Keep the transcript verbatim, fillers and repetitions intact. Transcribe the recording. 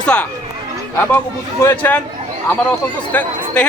এবং উপস্থিত হয়েছেন আমার অত্যন্ত স্নেহের।